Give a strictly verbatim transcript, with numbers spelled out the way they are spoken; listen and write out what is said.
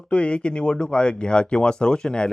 बघतोय की निवडणूक आयोग घ्या किंवा सर्वोच्च न्यायालय.